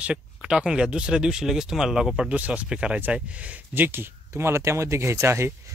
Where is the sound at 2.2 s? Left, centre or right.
Right.